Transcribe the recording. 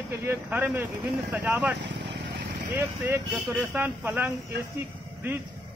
के लिए घर में विभिन्न सजावट, एक से एक डेकोरेशन, पलंग, एसी, फ्रिज।